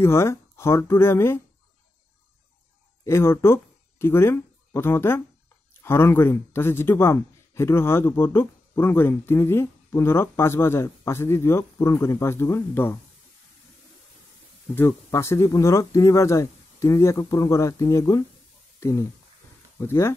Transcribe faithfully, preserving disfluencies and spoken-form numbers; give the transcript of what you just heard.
হয় হৰটোৰে আমি এই হৰটোক কি কৰিম? প্ৰথমতে হৰণ কৰিম, তাৰপিছত যিটো পাম সেইটোৰ সহায়ত ওপৰটোক পূৰণ কৰিম। তিনি দি পোন্ধৰক পাঁচবাৰ যায়, পাঁচেদি দুয়ক পূৰণ কৰিম, পাঁচ দুগুণ দহ। যোগ পাঁচেদি পোন্ধৰক তিনিবাৰ যায়, তিনি দি একক পূৰণ কৰা, তিনি এক গুণ তিনি। গতিকে।